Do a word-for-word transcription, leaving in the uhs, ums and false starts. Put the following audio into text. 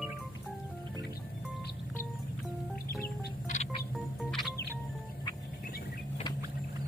(no speech)